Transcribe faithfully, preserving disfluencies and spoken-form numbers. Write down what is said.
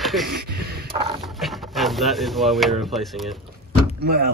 And that is why we are replacing it. Well.